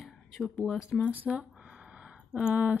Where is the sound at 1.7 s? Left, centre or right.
Centre.